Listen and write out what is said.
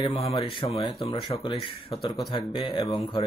মহামারীর সময় তোমরা সকলেই সতর্ক থাকবে এবং ঘরে।